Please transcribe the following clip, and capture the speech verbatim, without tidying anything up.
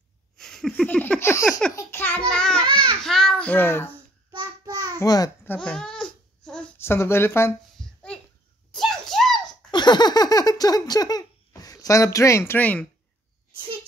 I cannot. How? What? How? Papa. What happened? Sound of elephant? Chunk, chunk. Chunk, chunk. Sound of train, train.